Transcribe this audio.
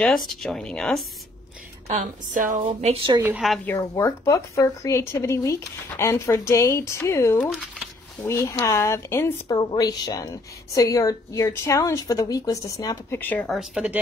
Just joining us. So make sure you have your workbook for Creativity Week. And for day 2, we have inspiration. So your challenge for the week was to snap a picture, or for the day.